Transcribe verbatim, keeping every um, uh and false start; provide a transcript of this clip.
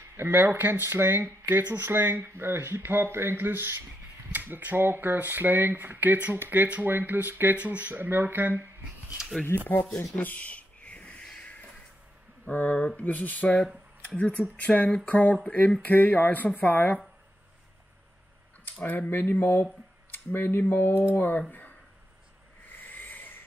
American slang, ghetto slang, uh, hip hop English, the talk uh, slang, ghetto, ghetto English, ghettos American, uh, hip hop English. Uh, this is a YouTube channel called M K Ice on Fire. I have many more, many more uh,